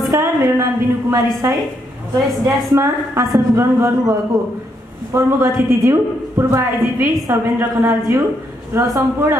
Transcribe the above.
नमस्कार, मेरो नाम बिनु कुमारी साई र यस ड्यासमा आसन ग्रहण गर्नुभएको प्रमुख अतिथिज्यू पूर्व आइजिपी सर्वेन्द्र खनालज्यू र सम्पूर्ण।